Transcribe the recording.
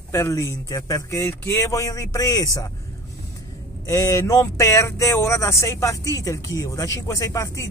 Per l'Inter, perché il Chievo è in ripresa. Non perde ora da 6 partite il Chievo, da 5-6 partite.